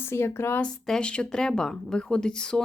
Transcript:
Якраз те, що треба. Виходить.